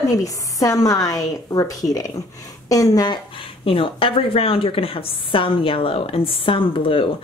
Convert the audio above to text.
Maybe semi-repeating in that, you know, every round you're going to have some yellow and some blue.